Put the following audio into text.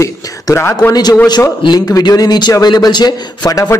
તો રાહ કોની જોવો છો? લિંક વિડીયોની નીચે અવેલેબલ છે, ફટાફટ.